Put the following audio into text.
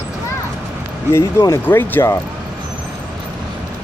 Yeah, you're doing a great job.